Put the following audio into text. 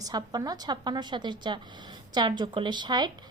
56, 56-র সাথে 4 যোগ করলে 60।